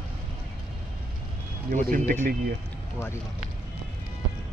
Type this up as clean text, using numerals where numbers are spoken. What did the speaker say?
ये वसीम टिकली की है। वाह।